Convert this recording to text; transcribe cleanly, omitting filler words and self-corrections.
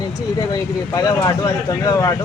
నుంచి ఇదే ఇది 10వ వార్డు, అది 9వ వార్డు.